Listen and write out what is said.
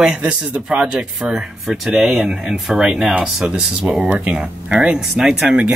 This is the project for today and for right now, so this is what we're working on. All right, it's nighttime again.